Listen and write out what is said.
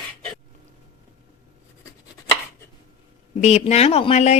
บีบน้ำออกมาเลย